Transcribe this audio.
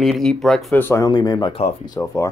Need to eat breakfast. I only made my coffee so far.